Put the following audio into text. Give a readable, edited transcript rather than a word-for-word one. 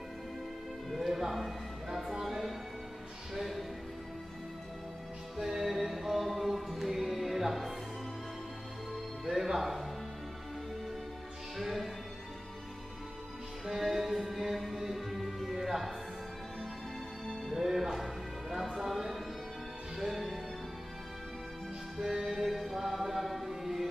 Dwa. Wracamy. 3, 4, obrót i raz. 2, 3, 4, zmienny i raz. 2. Wracamy. 3, 4, kwadrat i